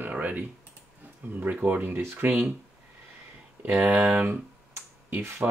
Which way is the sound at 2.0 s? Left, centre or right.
Right.